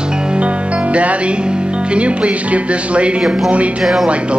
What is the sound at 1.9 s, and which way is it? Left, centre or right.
Speech, right.